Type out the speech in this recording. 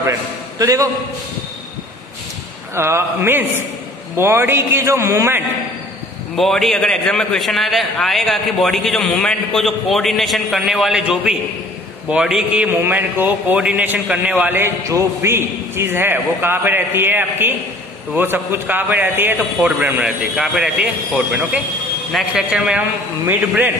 Brain. तो देखो means body की जो मूवमेंट, बॉडी अगर एग्जाम में क्वेश्चन आएगा कि बॉडी की जो मूवमेंट को जो कोऑर्डिनेशन करने वाले, जो भी बॉडी की मूवमेंट को कोऑर्डिनेशन करने वाले जो भी चीज है वो कहाँ पे रहती है आपकी, तो वो सब कुछ कहाँ पे रहती है, तो फोर ब्रेन में रहती है। कहाँ पे रहती है, fore brain. Okay, next lecture में हम मिड ब्रेन।